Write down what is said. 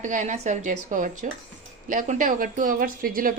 అయినా సర్వ్ చేసుకోవచ్చు. లేకుంటే ఒక 2 అవర్స్ ఫ్రిడ్జ్లో.